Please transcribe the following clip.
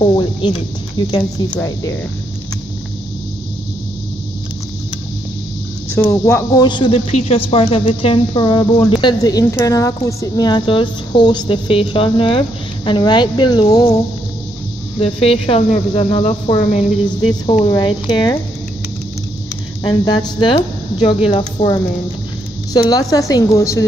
Hole in it. You can see it right there. So what goes through the petrous part of the temporal bone? The internal acoustic meatus hosts the facial nerve, and right below the facial nerve is another foramen, which is this hole right here, and that's the jugular foramen. So lots of things goes through.